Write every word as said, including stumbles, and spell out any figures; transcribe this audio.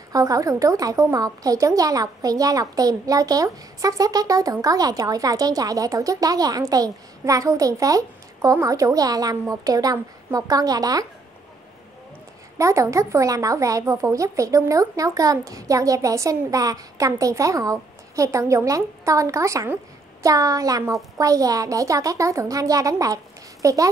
Hộ khẩu thường trú tại khu một, thị trấn Gia Lộc, huyện Gia Lộc tìm, lôi kéo, sắp xếp các đối tượng có gà chọi vào trang trại để tổ chức đá gà ăn tiền và thu tiền phế của mỗi chủ gà làm một triệu đồng một con gà đá. Đối tượng Thức vừa làm bảo vệ vừa phụ giúp việc đun nước, nấu cơm, dọn dẹp vệ sinh và cầm tiền phế hộ. Hiệp tận dụng lán tôn có sẵn cho làm một quay gà để cho các đối tượng tham gia đánh bạc. Việc đá.